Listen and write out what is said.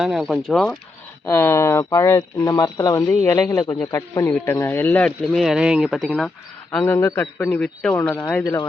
நான் கொஞ்சம் இந்த மரத்தில் வந்து இலைகளை கொஞ்சம் கட் பண்ணி விட்டேங்க. எல்லா இடத்துலையுமே இலைய இங்கே பார்த்திங்கன்னா அங்கங்கே கட் பண்ணி விட்ட உடனே தான் இதில்.